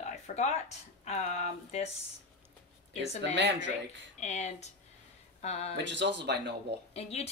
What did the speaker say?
I forgot. This is the Mandrake, and which is also by Noble. And you.